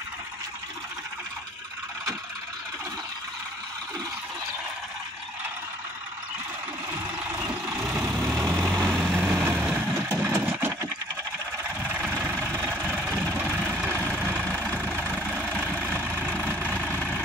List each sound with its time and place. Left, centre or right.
8.4 s vehicle: right
8.6 s vehicle: centre
9.1 s vehicle: right
10.0 s a sound: right
11.8 s engine: right
12.7 s vehicle: centre
16.6 s vehicle: centre